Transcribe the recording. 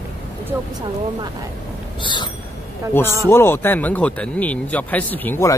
你就不想给我买。我说了，我在门口等你，你只要拍视频过来。